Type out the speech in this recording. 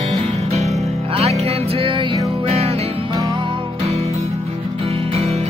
I can't hear you anymore.